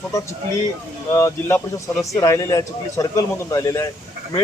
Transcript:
स्वतः चिखली जिल्हा परिषद सदस्य राहिलेले आहे, चिखली सर्कलमधून राहिलेले आहे.